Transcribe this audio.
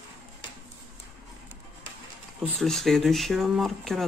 После следующего маркера.